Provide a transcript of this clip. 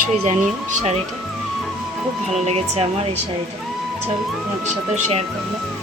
অবশ্যই জানিও শাড়িটা খুব ভালো লেগেছে আমার এই শাড়িটা। চলো তোমাদের সাথেও শেয়ার করলাম।